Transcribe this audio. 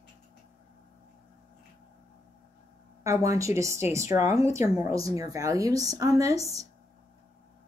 I want you to stay strong with your morals and your values on this.